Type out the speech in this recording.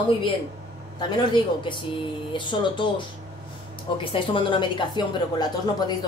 Muy bien. También os digo que si es solo tos o que estáis tomando una medicación pero con la tos no podéis